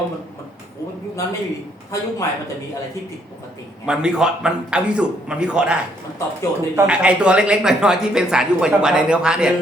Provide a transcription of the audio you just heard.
มันโอ้ยุคนั้นไม่มีถ้ายุคใหม่มันจะมีอะไรที่ผิดปกติไง มันวิเคราะห์มันเอาพิสูจน์มันวิเคราะห์ได้ มันตอบโจทย์ได้ดี ไอตัวเล็กๆน้อยๆที่เป็นสารยุคปัจจุบันในเนื้อพระเนี่ย